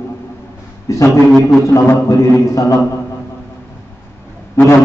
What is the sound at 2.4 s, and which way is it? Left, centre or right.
Speech, left.